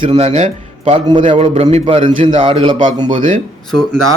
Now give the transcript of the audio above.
இருந்தாங்க. பார்க்கும்போது அவ்வளோ பிரமிப்பாக இருந்துச்சு இந்த ஆடுகளை பார்க்கும்போது. ஸோ இந்த.